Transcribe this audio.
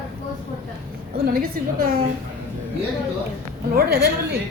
ಅದು ನನಗೆ ಸಿಗ್ಬೇಕಾ? ನೋಡ್ರಿ, ಅದೇ ನೋಡಿ.